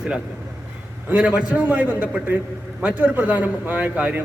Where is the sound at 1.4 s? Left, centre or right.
Centre.